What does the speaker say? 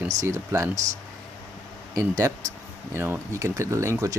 Can see the plans in depth. You can click the link, which